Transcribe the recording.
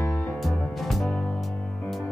(no speech)